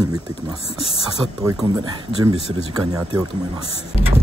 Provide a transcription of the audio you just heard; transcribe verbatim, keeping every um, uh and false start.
ング行ってきます。ささっと追い込んでね、準備する時間に当てようと思います。